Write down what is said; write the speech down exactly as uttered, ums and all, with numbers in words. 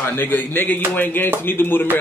Nigga, nigga, you ain't gangster. You need to move to Maryland.